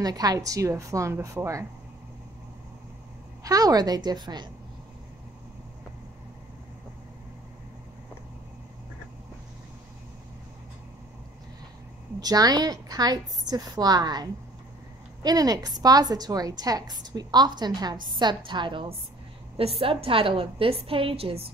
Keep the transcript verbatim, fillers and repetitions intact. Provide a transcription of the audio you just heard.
The kites you have flown before? How are they different? Giant Kites to Fly. In an expository text, we often have subtitles. The subtitle of this page is